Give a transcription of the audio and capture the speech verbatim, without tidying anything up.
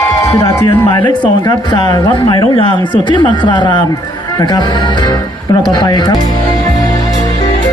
ธิดาเทียนหมายเลขสองครับจากวัดใหม่นกยางสุทธิมังคลารามนะครับ ลำดับต่อไปครับ